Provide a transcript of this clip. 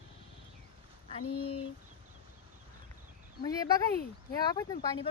आणि म्हणजे बघा ही हे वापरत ना पाणी.